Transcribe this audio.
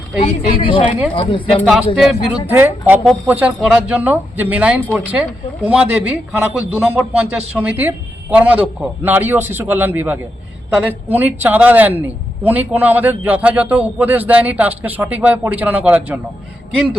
এই বিষয় নিয়ে যে ট্রাস্টের বিরুদ্ধে অপপ্রচার করার জন্য যে মেলাইন করছে উমা দেবী, খানাকুল 2 নম্বর পঞ্চায়েত সমিতির কর্মাধ্যক্ষ, নারী ও শিশু কল্যাণ বিভাগে। তাহলে উনি চাঁদা দেননি, উনি কোনো আমাদের যথাযথ উপদেশ দেয়নি ট্রাস্টকে সঠিকভাবে পরিচালনা করার জন্য। কিন্তু